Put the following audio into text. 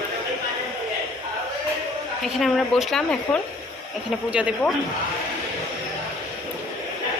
এখানে আমরা বসলাম, এখন এখানে পুজো দেব।